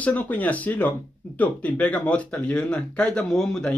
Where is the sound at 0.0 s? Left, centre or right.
Left.